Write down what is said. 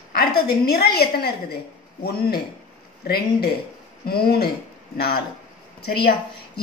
அடுத்தது நிரல் எத்தனை இருக்குது? 1, 2, 3, 4. சரியா?